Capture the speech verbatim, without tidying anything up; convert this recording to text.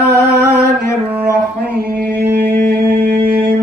الرحيم.